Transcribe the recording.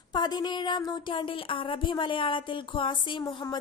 17-ാം നൂറ്റാണ്ടിൽ അറബി മലയാളത്തിൽ ഖ്വാസി മുഹമ്മദ്.